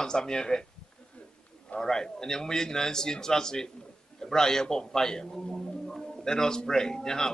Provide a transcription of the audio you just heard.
Nsa mmiɛhwɛ. All right. Ɛnna mo yɛ nyinaa nsie ntra ase ɛberɛ a yɛrebɔ mpaeɛ. Let us pray. Nyɛ ha.